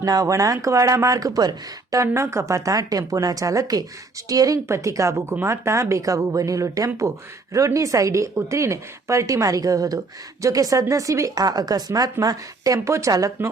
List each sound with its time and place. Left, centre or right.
0.0 s speech: right
2.1 s speech: right
4.7 s speech: right
12.9 s speech: right